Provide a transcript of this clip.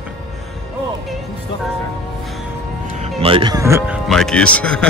Oh, whose stuff is that? Mikey's.